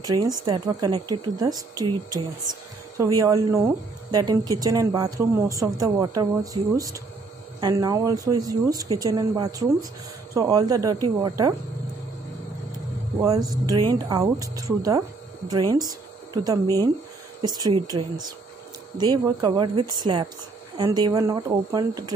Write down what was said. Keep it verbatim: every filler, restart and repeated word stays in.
Drains that were connected to the street drains. So we all know that in kitchen and bathroom most of the water was used, and now also is used, kitchen and bathrooms. So all the dirty water was drained out through the drains to the main street drains. They were covered with slabs and they were not open.